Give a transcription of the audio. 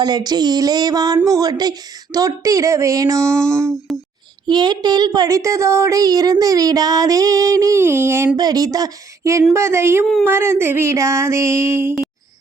வளர்ச்சியிலே வான்முகட்டை தொட்டிட வேணும். ஏட்டில் படித்ததோடு இருந்து விடாதே, நீ ஏன் படித்தாய் என்பதையும் மறந்து விடாதே.